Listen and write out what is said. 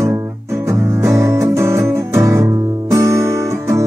(no speech)